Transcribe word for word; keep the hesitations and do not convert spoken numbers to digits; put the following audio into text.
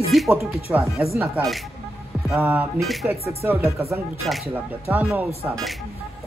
Zipo tu kichwani, hazina kazi. Uh, nikifika X X L dakika zangu chache, labda tano au saba.